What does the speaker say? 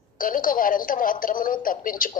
గనుక వారెంత మాత్రమును తప్పించుకొనరు.